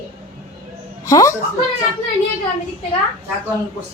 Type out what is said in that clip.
হ্যাঁ? আপনারা নিয়ে গেলাম এদিক থেকে। চা করছি।